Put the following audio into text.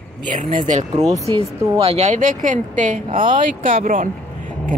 Viernes del Crucis, tú, allá hay de gente. Ay, cabrón. Que